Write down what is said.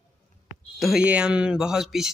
तो ये हम बहुत पीछे।